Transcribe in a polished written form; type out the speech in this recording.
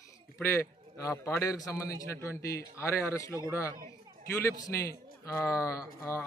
ఇప్పుడే పాడేరుకు సంబంధించినటువంటి RARSలో కూడా ట్యూలిప్స్ని.